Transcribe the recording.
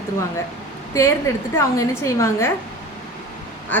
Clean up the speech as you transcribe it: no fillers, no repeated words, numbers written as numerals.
தேர்ந்தெடுத்துட்டு அவங்க என்ன செய்வாங்க?